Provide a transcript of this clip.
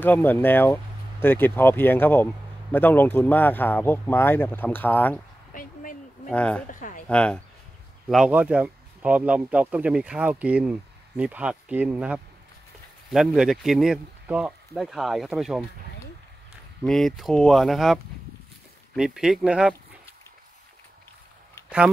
ก็เหมือนแนวเศรษฐกิจพอเพียงครับผม ไม่ต้องลงทุนมากหาพวกไม้เนี่ยมาทำค้าง ไม่ซื้อตะข่าย เราก็จะพอเราก็จะมีข้าวกิน มีผักกินนะครับ และเหลือจะกินนี่ก็ได้ขายครับท่านผู้ชม มีถั่วนะครับ มีพริกนะครับ